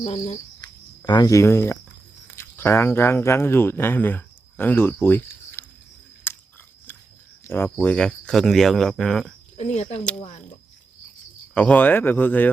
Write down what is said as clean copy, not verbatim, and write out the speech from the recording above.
มันนั้น อันสีมืออะ กำลังดูดนะเมียกำลังดูดปุ๋ย แต่ว่าปุ๋ยก็เครื่องเดียวหรอกนะ อันนี้ก็ตั้งเมื่อวานบอก เอาพอเอ้ยไปเพิ่งเลย